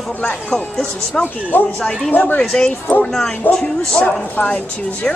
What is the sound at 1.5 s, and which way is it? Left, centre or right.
Speech, left.